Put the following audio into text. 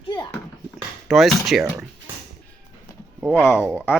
Toys chair. Wow. R.